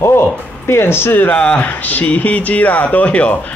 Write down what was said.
哦，电视啦、洗衣机啦都有。